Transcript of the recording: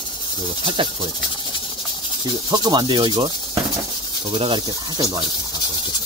이거 살짝 보였다. 이거 섞으면 안 돼요, 이거. 거기다가 이렇게 살짝 놔, 이렇게 갖고 이렇게.